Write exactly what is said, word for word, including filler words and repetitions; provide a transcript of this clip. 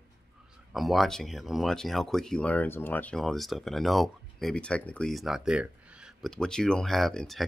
I'm watching him. I'm watching how quick he learns. I'm watching all this stuff. And I know maybe technically he's not there. But what you don't have in tech.